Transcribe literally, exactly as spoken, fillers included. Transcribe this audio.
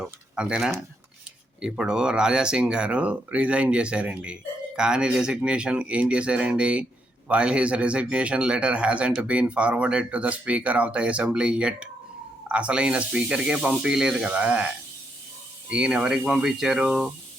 అంతేనా? ఇప్పుడు రాజాసింగ్ గారు రిజైన్ చేశారండి. కానీ రెసిగ్నేషన్ ఏం చేశారండి? While his resignation letter hasn't been forwarded to the Speaker of the Assembly yet. అసలు ఈయన స్పీకర్కే పంపించలేదు కదా. ఈయన ఎవరికి పంపించారు?